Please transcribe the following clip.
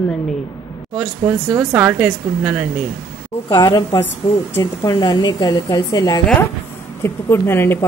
4 spoons salt వేసుకుంటున్నానండి. కారం, పసుపు, చింతపండు అన్నీ కలిసేలాగా తిప్పుకుంటున్నానండి.